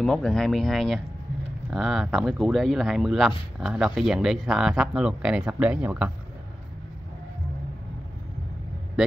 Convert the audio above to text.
Gần 22 nha. Tổng cái củ đế dưới là 25. Đo cái dàn đế sắp nó luôn, cây này sắp đế nha bà con. Đế.